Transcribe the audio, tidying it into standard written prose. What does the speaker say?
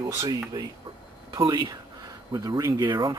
You will see the pulley with the ring gear on.